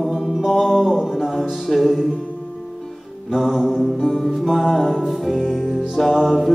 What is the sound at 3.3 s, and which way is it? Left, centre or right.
Music, centre.